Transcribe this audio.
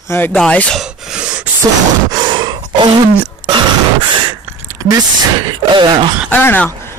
Alright, guys. So, this, I don't know.